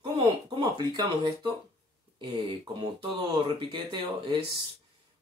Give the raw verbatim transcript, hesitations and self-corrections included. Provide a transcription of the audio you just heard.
¿Cómo, cómo aplicamos esto? Eh, como todo repiqueteo es